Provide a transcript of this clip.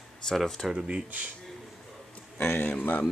Side of Turtle Beach. And my